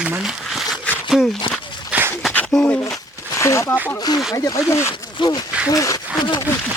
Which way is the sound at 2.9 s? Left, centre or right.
Left.